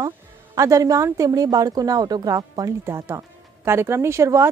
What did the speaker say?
આ દરમિયાન તેમણે બાળકોના ઓટોગ્રાફ પણ લીધા હતા. કાર્યક્રમની શરૂઆત.